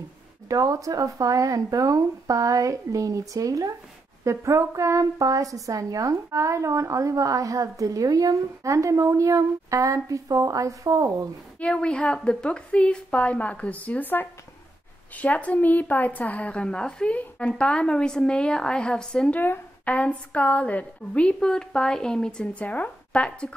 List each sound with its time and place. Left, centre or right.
0.5 s a woman's voice: right
4.2 s a woman's voice: right
8.7 s a woman's voice: right
11.6 s a woman's voice: centre
19.3 s speech: left
19.8 s a woman's voice: left